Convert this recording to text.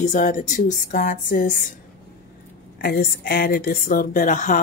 These are the two sconces. I just added this little bit of